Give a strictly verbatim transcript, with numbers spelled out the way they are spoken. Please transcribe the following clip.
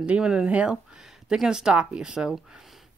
Demon in hell, they can stop you. So.